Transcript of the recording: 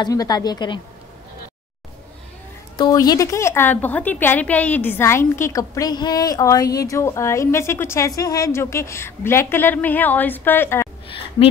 बता दिया करें। तो ये देखें, बहुत ही प्यारे प्यारे ये डिज़ाइन के कपड़े हैं और ये जो इनमें से कुछ ऐसे हैं जो कि ब्लैक कलर में है और इस पर।